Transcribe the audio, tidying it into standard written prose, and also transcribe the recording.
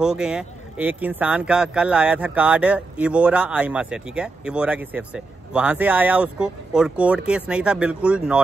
हो गए हैं। एक इंसान का कल आया था कार्ड इवोरा आइमा से, ठीक है, इवोरा की सेफ से, वहां से आया उसको, और कोर्ट केस नहीं था, बिल्कुल।